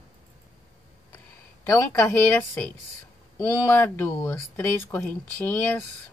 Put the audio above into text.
Então, carreira 6. Uma, duas, três correntinhas.